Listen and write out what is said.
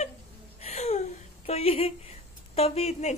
तो ये तभी इतने।